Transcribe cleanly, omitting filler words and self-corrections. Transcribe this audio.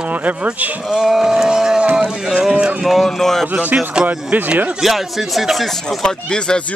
On average? No. It seems quite busy, huh? Yeah, it's quite busy as you.